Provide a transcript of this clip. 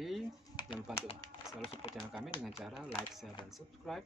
Jangan lupa untuk selalu support channel kami dengan cara like, share, dan subscribe.